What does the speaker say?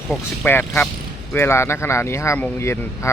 68 ครับ เวลาณขณะนี้5โมงเย็นพา